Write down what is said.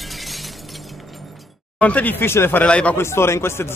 Quanto è difficile fare live a quest'ora in queste zone?